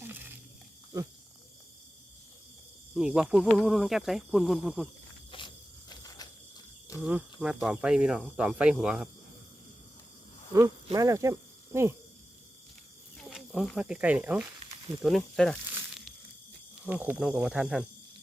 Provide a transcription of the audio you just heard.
นี่อีกว่าพุ่นพุ่นพุ่นพุ่นแก็บใส่พุ่นพุ่นพุ่นพุ่น มาตอมไฟพี่น้องตอมไฟหัวครับ มาแล้วแก้มนี่ เอามาใกล้ๆนี่เอาอยู่ตัวนึงใช่ละ เอาขุบน้องกับว่าท่านท่าน